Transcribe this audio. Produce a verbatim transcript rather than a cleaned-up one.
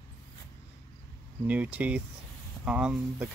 New teeth on the